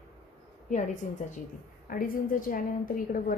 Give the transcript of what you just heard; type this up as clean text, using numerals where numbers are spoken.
ही 2.5 इंचाची येते. 2.5 इंचाची आल्यानंतर इकडं वर.